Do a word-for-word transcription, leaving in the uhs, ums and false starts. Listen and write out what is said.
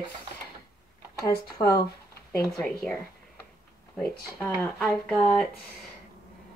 It has twelve things right here, which uh, I've got.